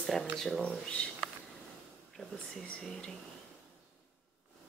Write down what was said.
Mostrar mais de longe pra vocês verem.